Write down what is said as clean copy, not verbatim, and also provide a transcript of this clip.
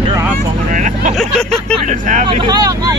You're on something right now. You're just happy. I'm high on life.